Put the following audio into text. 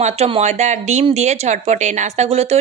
মাত্র ময়দা আর ডিম দিয়ে ঝটপট এই নাস্তাগুলো তৈরি।